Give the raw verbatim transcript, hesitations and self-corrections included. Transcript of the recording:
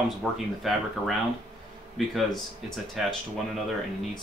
Working the fabric around because it's attached to one another and it needs